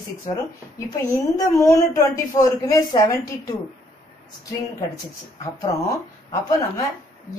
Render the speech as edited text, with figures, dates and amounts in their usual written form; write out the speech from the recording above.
6 வரும். இப்போ இந்த மூணு 24க்குமே 72 ஸ்ட்ரிங் கிடைச்சிச்சு. அப்புறம் அப்போ நம்ம